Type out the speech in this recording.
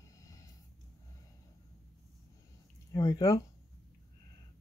Here we go.